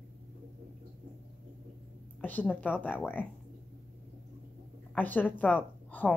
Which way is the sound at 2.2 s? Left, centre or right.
Centre.